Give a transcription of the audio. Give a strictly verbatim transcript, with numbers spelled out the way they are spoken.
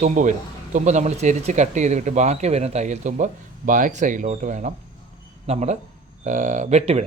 തുമ്പ് വരും. തുമ്പ് നമ്മൾ ചെരിച്ച് കട്ട് ചെയ്ത് വിട്ട് ബാക്കി വരുന്ന തയ്യൽ തുമ്പ് ബാക്ക് സൈഡിലോട്ട് വേണം നമ്മൾ വെട്ടിവിടാൻ.